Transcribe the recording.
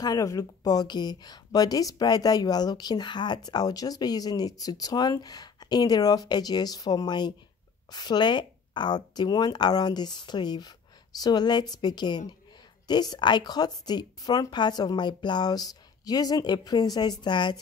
Kind of look buggy. But this bride that you are looking at, I'll just be using it to turn in the rough edges for my flare out, the one around the sleeve. So let's begin. This, I cut the front part of my blouse using a princess dart.